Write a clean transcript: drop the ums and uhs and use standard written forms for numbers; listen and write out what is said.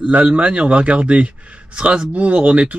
L'Allemagne, on va regarder Strasbourg, on est